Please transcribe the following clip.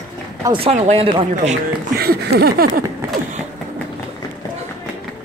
I was trying to land it on your back.